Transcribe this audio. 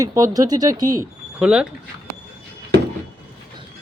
পদ্ধতিটা কি খোলার?